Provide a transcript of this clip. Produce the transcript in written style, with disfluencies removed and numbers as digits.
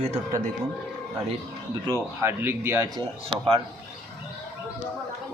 ভেতরটা দেখুন গাড়ির, দুটো হাইড্রোলিক দেওয়া আছে, সকার।